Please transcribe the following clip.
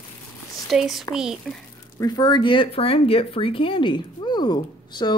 Stay sweet. Refer, get friend, get free candy. Ooh. So